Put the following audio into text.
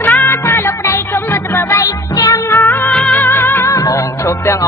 មកតើលោកប្តីខ្ញុំមកធ្វើអ្វីទាំងអ បងឈប់ទាំង។